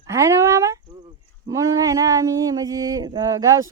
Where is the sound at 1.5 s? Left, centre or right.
Centre.